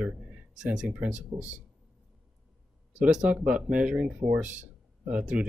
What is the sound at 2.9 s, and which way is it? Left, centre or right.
A man's voice, centre.